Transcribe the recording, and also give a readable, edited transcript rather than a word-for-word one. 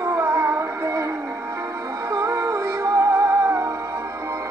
I've been, for who you are.